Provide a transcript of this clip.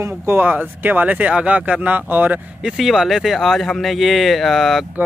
को के हवाले से आगाह करना और इसी हवाले से आज हमने ये।